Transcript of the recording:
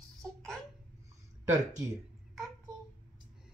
Chicken. Turkey है।